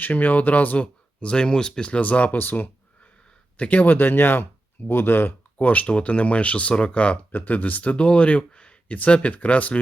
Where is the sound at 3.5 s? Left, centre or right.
Left.